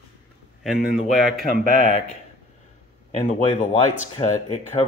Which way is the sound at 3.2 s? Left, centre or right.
Left.